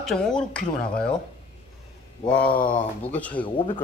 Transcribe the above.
4.56kg 나가요. 와, 무게 차이가 500g.